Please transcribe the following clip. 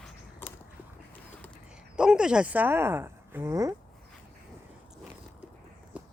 똥도 잘 싸. 응?